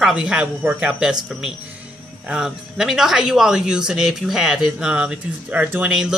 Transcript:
Probably how it would work out best for me. Let me know how you all are using it if you have it. If you are doing any